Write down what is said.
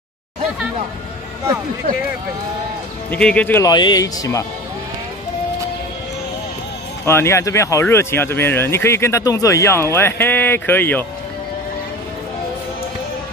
你可以跟这个老爷爷一起嘛。哇，你看这边好热情啊，这边人，你可以跟他动作一样，喂，可以哦。